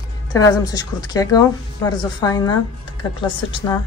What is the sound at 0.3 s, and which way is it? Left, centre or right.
A woman's voice, centre.